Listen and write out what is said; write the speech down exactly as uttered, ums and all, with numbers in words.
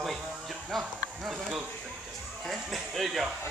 Wait. No, no, go ahead. Go. Okay. There you go.